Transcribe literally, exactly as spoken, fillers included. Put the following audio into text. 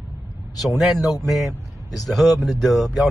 So on that note, man, it's the Hub and the Dub. Y'all.